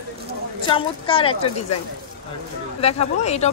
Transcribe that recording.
চমৎকার একটা ডিজাইন দেখাবো, এটাও।